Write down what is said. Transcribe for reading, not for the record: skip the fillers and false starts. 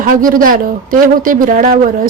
जहागीरदार. ते होते बिराडावर.